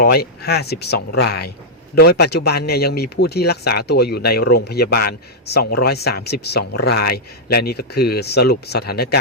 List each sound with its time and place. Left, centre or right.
0.0 s speech: left